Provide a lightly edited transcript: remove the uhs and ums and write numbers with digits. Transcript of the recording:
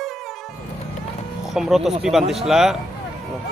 কমরো তসবি বান্ধিছলা।